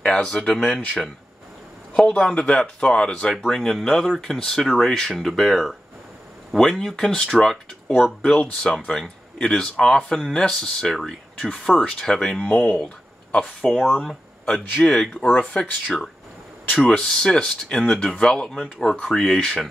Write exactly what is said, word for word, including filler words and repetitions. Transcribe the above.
as a dimension. Hold on to that thought as I bring another consideration to bear. When you construct or build something, it is often necessary to first have a mold, a form, a jig, or a fixture to assist in the development or creation.